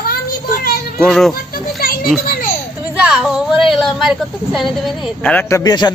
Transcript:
কোন তুমি যাও, ওরে এলো মারে কত কিছু এনে দেবে নি। আর একটা বিয়ে।